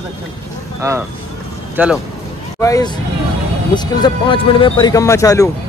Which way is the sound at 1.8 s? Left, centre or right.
Centre.